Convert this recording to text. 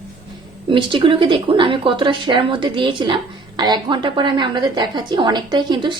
মিষ্টিগুলোকে দেখুন আমি কতটা শিরার মধ্যে দিয়েছিলাম, আর 1 ঘন্টা পরে আমি আপনাদের দেখাচ্ছি অনেকটাই কিন্তু।